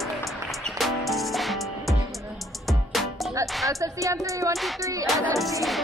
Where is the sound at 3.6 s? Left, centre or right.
Right.